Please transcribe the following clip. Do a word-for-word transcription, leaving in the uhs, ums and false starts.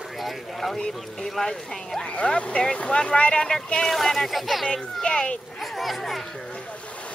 Oh, he, he likes hanging out. Oh, there's one right under Kaylin. Here comes the big skate.